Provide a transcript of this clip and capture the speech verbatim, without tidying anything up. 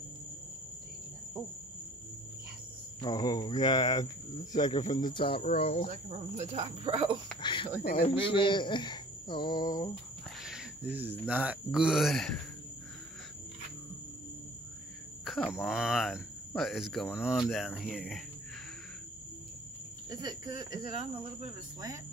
Oh, yes. Oh, yeah. Second from the top row. Second from the top row. The only thing that's Oh, moving. shit. Oh, this is not good. Come on. What is going on down here? Is it, cause it, is it on a little bit of a slant?